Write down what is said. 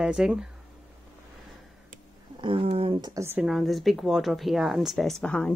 Glazing. And as I spin around, there's a big wardrobe here and space behind.